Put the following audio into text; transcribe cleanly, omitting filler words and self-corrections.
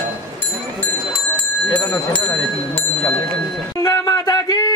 गंगा माता की।